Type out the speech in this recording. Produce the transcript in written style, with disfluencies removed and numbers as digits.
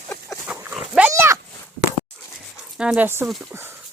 Bella, ഞാൻ രക്ഷപ്പെട്ടു.